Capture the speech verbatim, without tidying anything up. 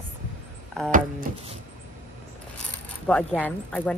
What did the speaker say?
Um, but again, I went